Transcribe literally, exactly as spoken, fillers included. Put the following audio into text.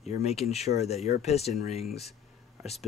You're making sure that your piston rings are